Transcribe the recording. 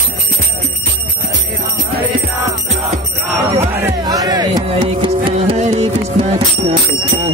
Hare Krishna Hare Krishna Krishna Krishna.